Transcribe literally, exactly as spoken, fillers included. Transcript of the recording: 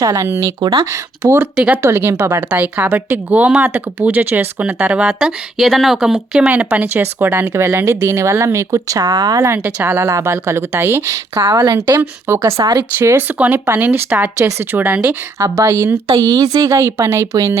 దోషాలన్నీ కూడా పూర్తిగా తొలగింపబడతాయి. కాబట్టి గోమాతకు పూజ చేసుకున్న తర్వాత ఏదైనా ఒక ముఖ్యమైన పని చేసుకోవడానికి వెళ్ళండి. దీనివల్ల మీకు చాలా అంటే చాలా లాభాలు కలుగుతాయి. కావాలంటే ఒకసారి చేసుకొని పనిని స్టార్ట్ చేసి చూడండి. అబ్బా, ఇంత ఈజీగా ఈ పని అయిపోయింది.